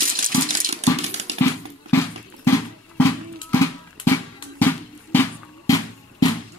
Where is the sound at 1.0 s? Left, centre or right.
Right.